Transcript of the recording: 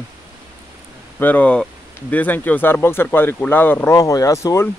Pero dicen que usar boxer cuadriculado rojo y azul.